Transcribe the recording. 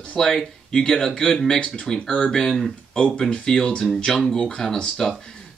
Play, you get a good mix between urban, open fields, and jungle kind of stuff.